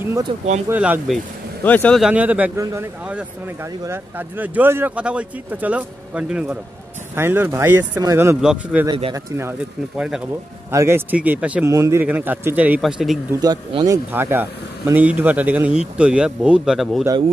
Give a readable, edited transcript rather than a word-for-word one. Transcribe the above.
3 বছর কম করে লাগবেই। তো চলো, জানি হয়তো ব্যাকগ্রাউন্ডে অনেক আওয়াজ আসছে, মানে গাড়ি ঘোড়া, তার জন্য জোরে জোরে কথা বলছি। তো চলো কন্টিনিউ করো। ফাইনাল ওর ভাই এসছে, মানে এখানে ব্লগ শুট করে তাই দেখাচ্ছি না, হয়তো একটু পরে দেখাবো। আর গাইস ঠিক এই পাশে মন্দির, এখানে কাজ চলছে। আর এই পাশটা ঠিক দুটো অনেক ভাটা, মানে ইট ভাটা, যেখানে ইট তৈরি হয়, বহুত ভাটা, বহুত। আর।